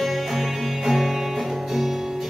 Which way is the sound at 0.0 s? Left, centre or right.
Centre.